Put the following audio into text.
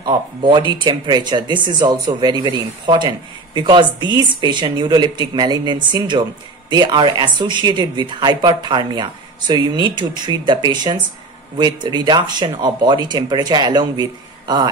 Of body temperature. This is also very, very important because these patients, neuroleptic malignant syndrome, they are associated with hyperthermia. So you need to treat the patients with reduction of body temperature along with